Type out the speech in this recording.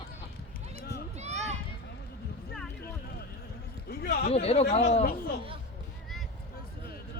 이거 내려가.